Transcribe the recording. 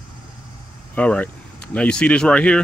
All right, now you see this right here?